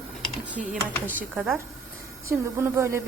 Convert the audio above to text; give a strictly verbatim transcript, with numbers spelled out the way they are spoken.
iki yemek kaşığı kadar. Şimdi bunu böyle